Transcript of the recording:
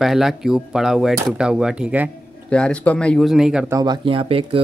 पहला क्यूब पड़ा हुआ है टूटा हुआ, ठीक है। तो यार इसको मैं यूज़ नहीं करता हूँ। बाकी यहाँ पे एक